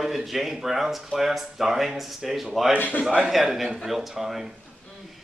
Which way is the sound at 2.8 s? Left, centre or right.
Left.